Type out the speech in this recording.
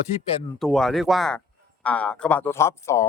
ที่เป็นตัวเรียกว่า กระบะตัวท็อป